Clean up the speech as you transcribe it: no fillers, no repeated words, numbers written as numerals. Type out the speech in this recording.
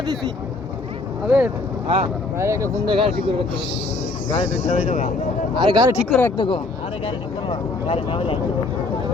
দিছি। আবে হ্যাঁ, ভাই একটা ফোন দিয়ে গাড়ি ঠিক করে রাখতে। গাড়ি ঠিক করে দেবো। আরে গাড়ি ঠিক করে রাখতে গো। আরে গাড়ি ঠিক করবো, গাড়ি না।